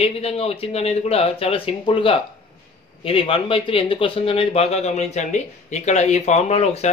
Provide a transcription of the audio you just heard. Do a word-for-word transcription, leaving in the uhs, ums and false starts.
ఏ విధంగా వచ్చింది అనేది కూడా చాలా సింపుల్గా ఇది one by three ఎందుకు వస్తుంది అనేది బాగా గమనించండి. ఇక్కడ ఈ ఫార్ములాలో ఒకసారి.